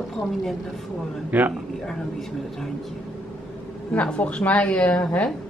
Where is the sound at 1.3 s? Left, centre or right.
Right.